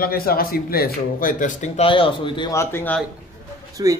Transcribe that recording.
Lang guys, kasimple. So okay, testing tayo. So ito yung ating switch.